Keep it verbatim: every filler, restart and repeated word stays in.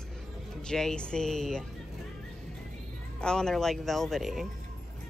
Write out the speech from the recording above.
J C. Oh, and they're like velvety.